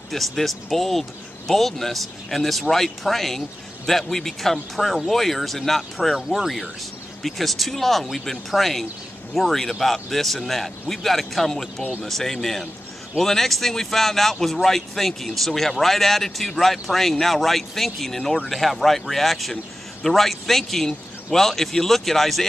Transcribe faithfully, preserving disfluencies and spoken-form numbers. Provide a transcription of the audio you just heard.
This bold boldness and this right praying that we become prayer warriors and not prayer worriers. Because too long we've been praying worried about this and that. We've got to come with boldness. Amen. Well, the next thing we found out was right thinking. So we have right attitude, right praying, now right thinking in order to have right reaction. The right thinking, well, if you look at Isaiah